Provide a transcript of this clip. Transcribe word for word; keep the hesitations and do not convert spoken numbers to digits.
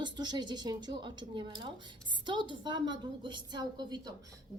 Do stu sześćdziesięciu, o czym nie mylą. sto dwa ma długość całkowitą.